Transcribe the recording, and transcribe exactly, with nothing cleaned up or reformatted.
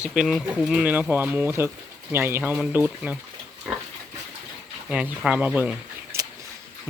สิเป็นคุ้มเลยเนาะเพราะว่าหมูเทิกใหญ่เฮามันดุดเนาะ เนี่ยที่พามาเบิ่ง